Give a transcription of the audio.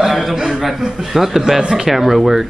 Don't worry about it. Not the best camera work.